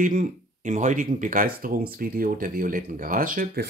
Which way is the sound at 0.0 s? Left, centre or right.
Right.